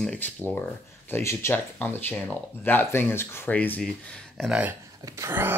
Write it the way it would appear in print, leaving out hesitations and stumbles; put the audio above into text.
Explorer that you should check on the channel. That thing is crazy, and I